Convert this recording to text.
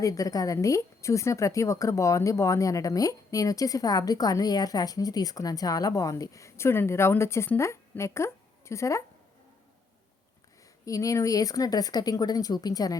ఇద్దరు కాదండి, చూసిన ప్రతి ఒక్కరు బాగుంది బాగుంది అనడమే. నేను వచ్చేసి ఫ్యాబ్రిక్ అను ఏఆర్ ఫ్యాషన్ నుంచి తీసుకున్నాను, చాలా బాగుంది. చూడండి రౌండ్ వచ్చేసిందా నెక్, చూసారా? నేను వేసుకున్న డ్రెస్ కటింగ్ కూడా నేను చూపించానండి.